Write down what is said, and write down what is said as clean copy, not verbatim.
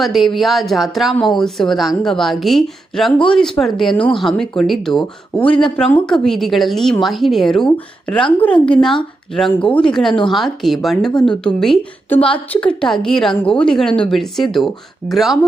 ದೇವಿಯ ಜಾತ್ರಾ ಮಹೋತ್ಸವದ ಅಂಗವಾಗಿ ರಂಗೋಲಿ ಸ್ಪರ್ಧೆಯನ್ನು ಹಮ್ಮಿಕೊಂಡಿದ್ದು, ಊರಿನ ಪ್ರಮುಖ ಬೀದಿಗಳಲ್ಲಿ ಮಹಿಳೆಯರು ರಂಗುರಂಗಿನ ರಂಗೋಲಿಗಳನ್ನು ಹಾಕಿ ಬಣ್ಣವನ್ನು ತುಂಬಿ ತುಂಬಾ ಅಚ್ಚುಕಟ್ಟಾಗಿ ರಂಗೋಲಿಗಳನ್ನು ಬಿಡಿಸಿದ್ದು, ಗ್ರಾಮ.